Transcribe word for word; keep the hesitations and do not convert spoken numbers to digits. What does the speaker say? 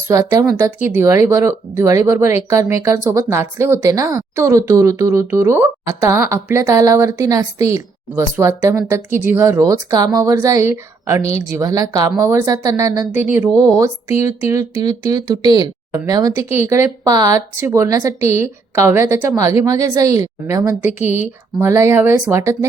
आत्या म्हणतात की दिवाळी बरो दिवाळी बरोबर एकामेकांसोबत नाचले होते ना, तुरु तुरु तुरु तुरु, आता आपल्या तालावरती नाचतील. वसू आत्या म्हणतात की जीवा रोज कामावर जाईल आणि जीवाला कामावर जाताना नंदिनी रोज तीळ तीळ तीळ तीळ तुटेल. रम्या म्हणते की इकडे पार्थशी बोलण्यासाठी काव्या त्याच्या मागे मागे जाईल. रम्या म्हणते की मला यावेळेस वाटत नाही.